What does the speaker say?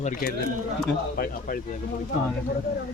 പറിക്കായിരുന്നല്ലോ, പഴുത്തതൊക്കെ.